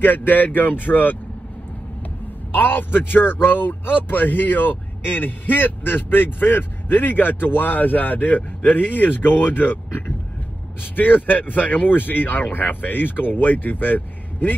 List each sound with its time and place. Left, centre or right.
0.0 s a man's voice: left
2.5 s a man's voice: left